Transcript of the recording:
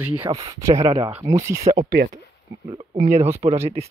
A v přehradách. Musí se opět umět hospodařit i s